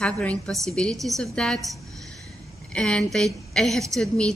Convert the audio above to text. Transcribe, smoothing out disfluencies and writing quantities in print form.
Covering possibilities of that. And I have to admit